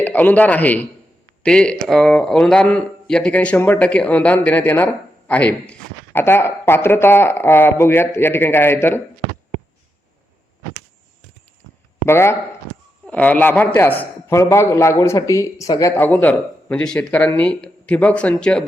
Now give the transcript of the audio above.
अनुदान आहे ते अनुदान या ठिकाणी 100% अनुदान देण्यात येणार आहे. आता पात्रता बघूयात या ठिकाणी काय आहे. तर बघा, लाभार्थ्यास फळबाग लागवडीसाठी सगळ्यात अगोदर म्हणजे शेतकऱ्यांनी ठिबक संच.